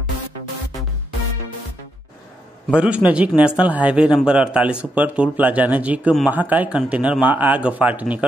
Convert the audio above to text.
ભરૂચ નજીક national highway number 48 ઉપર toll plaza નજીક મહાકાય કન્ટેનરમાં આગ ફાટી નીકળતા.